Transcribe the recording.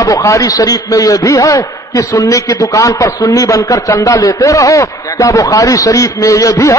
बुखारी शरीफ में यह भी है कि सुन्नी की दुकान पर सुन्नी बनकर चंदा लेते रहो? क्या बुखारी शरीफ में यह भी है?